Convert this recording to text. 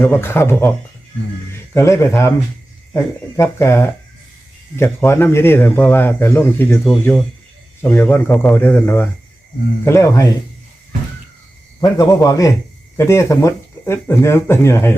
ก็บ่กล้าบอก ก็เลยไปถาม ครับก็ อยากขอนำอยู่นี่เพราะว่าก็ลงคลิป YouTube อยู่ ส่งยาว่อนเก่าๆเด้อซั่นว่า ก็แล้วให้ เพิ่นก็บ่บอกนี่ก็ได้สมมุติอันนี้ให้